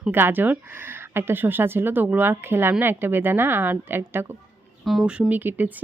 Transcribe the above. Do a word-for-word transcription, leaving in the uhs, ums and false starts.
গাজর, একটা শসা ছিল, তো ওগুলো আর খেলাম না। একটা বেদানা আর একটা মৌসুমি কেটেছি।